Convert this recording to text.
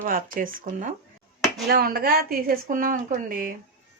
Of చేసుకుందాం. ఇలా ఉండగా తీసేసుకున్నాం అనుకోండి.